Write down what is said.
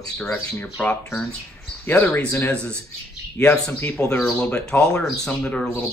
Which direction your prop turns. The other reason is you have some people that are a little bit taller and some that are a little